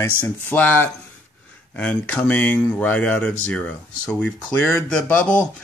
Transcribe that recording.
Nice and flat and coming right out of zero. So we've cleared the bubble.